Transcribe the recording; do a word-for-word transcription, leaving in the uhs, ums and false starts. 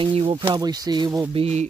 You will probably see will be